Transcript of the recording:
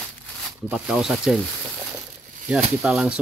4 kaos saja ini. Ya, kita langsung.